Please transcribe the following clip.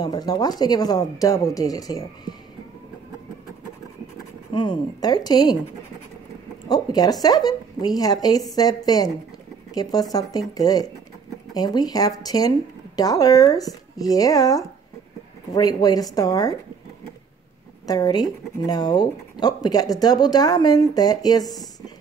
Numbers. Now watch they give us all double digits here. 13. Oh, we got a 7. We have a 7. Give us something good. And we have $10. Yeah. Great way to start. 30. No. Oh, we got the double diamond. That is